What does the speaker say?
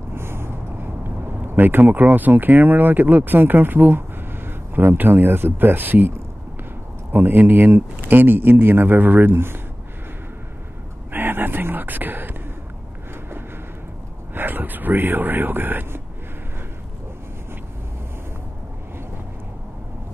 May come across on camera like it looks uncomfortable, but I'm telling you, that's the best seat on the Indian, any Indian I've ever ridden. Man, that thing looks good. That looks real, real good.